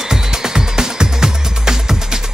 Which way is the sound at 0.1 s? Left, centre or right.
Centre.